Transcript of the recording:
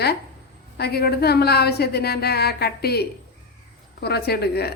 ആക്കി കൊടുത്ത് നമ്മൾ ആവശ്യത്തിന് അതിന്റെ ആ കട്ടി കുറച്ചെടുക്കുക.